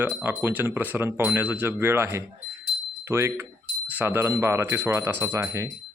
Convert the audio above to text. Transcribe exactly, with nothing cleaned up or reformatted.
आकुंचन प्रसरण पावण्याचा जो वेळ आहे तो एक साधारण बारा ते सोळा तासाचा आहे.